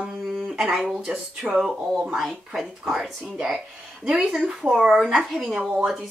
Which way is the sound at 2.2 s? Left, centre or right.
Centre.